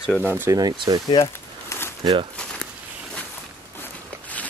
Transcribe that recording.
To 1980. Yeah. Yeah.